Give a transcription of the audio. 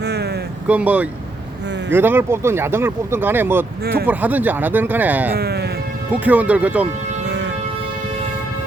그 뭐 여당을 뽑든 야당을 뽑든 간에 뭐 투표를 하든지 안 하든 간에 국회의원들 그 좀.